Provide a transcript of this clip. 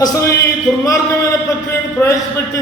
అసలు ఈ దుర్మార్గమైన ప్రక్రియను ప్రవేశపెట్టి.